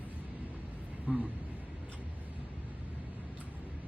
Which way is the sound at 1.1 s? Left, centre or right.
Right.